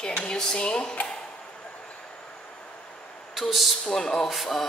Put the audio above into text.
Okay, I'm using 2 spoons of